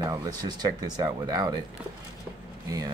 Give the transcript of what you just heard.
Now let's just check this out without it. And